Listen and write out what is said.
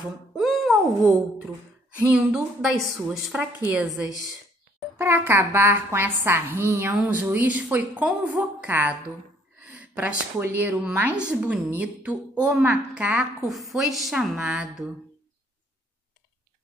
Um ao outro, rindo das suas fraquezas. Para acabar com essa rinha, um juiz foi convocado. Para escolher o mais bonito, o macaco foi chamado.